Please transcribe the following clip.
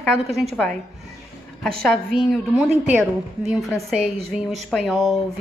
Mercado que a gente vai achar vinho do mundo inteiro. Vinho francês, vinho espanhol,